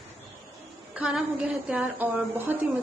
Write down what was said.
खाना हो गया है तैयार और बहुत ही।